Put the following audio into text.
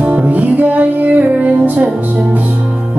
Well, you got your intentions.